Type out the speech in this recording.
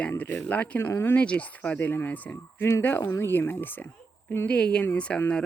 Lakin onu necə istifadə eləməlisən? Gündə onu yeməlisən. Gündə yeyən insanların.